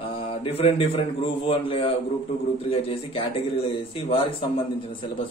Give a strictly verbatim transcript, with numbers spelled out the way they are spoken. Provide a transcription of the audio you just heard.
Different different group one, group two, group త్రీగా చేసి, కేటగిరీగా చేసి వారికి సంబంధించిన సిలబస్.